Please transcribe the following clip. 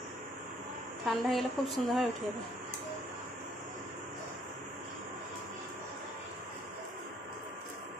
ঠান্ডা হয়ে গেলে খুব সুন্দরভাবে উঠে যাবে।